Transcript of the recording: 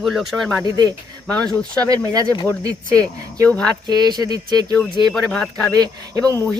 লোকসভার মাটিতে মানুষ উৎসবের মেজাজে ভোট দিচ্ছে, কেউ ভাত খেয়ে এসে দিচ্ছে, কেউ যেয়ে পরে ভাত খাবে এবং।